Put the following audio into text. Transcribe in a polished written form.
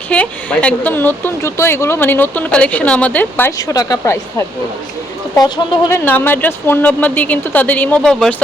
একদম নতুন জুতো এগুলো, মানে নতুন কালেকশন আমাদের 2200 টাকা প্রাইস থাকবে। তো পছন্দ হলে নাম, address, phone number দিয়ে কিন্তু তাদের ইমো বা হোয়াটসঅ্যাপ।